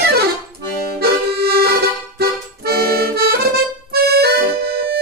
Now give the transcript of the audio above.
(no speech)